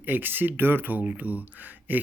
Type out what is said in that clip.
Eksi 4 oldu.